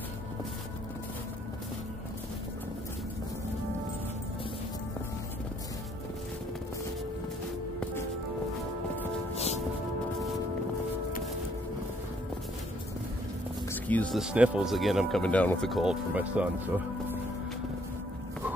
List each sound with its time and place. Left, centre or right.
9.3 s music: left
13.8 s speech: centre